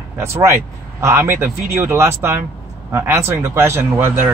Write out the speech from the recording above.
That's right. I made a video the last time answering the question whether